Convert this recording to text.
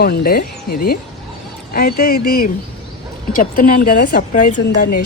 ఉండే ఇది. అయితే ఇది చెప్తున్నాను కదా సర్ప్రైజ్ ఉందనేసి.